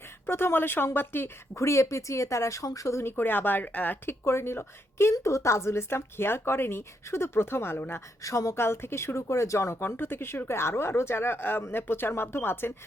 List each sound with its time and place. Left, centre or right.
0.3 s speech: left
1.5 s speech: left
3.1 s speech: left
4.2 s a woman's voice: left
5.1 s a woman's voice: left
8.2 s a woman's voice: left
9.8 s a woman's voice: left